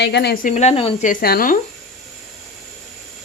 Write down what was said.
ఇక నేను సిమ్లోనే ఉంచేసాను.